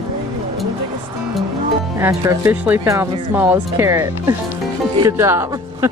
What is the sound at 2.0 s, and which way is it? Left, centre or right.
Speech, centre.